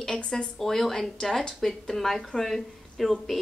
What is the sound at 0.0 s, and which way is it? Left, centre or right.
Speech, centre.